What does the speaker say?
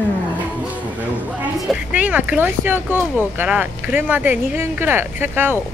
で、今黒潮工房から車で2分くらい坂を。